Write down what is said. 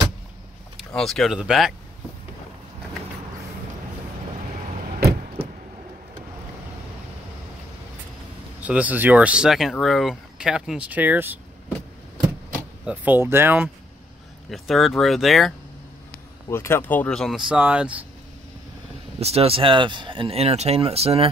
Let's go to the back. So this is your second row captain's chairs that fold down. Your third row there with cup holders on the sides. This does have an entertainment center.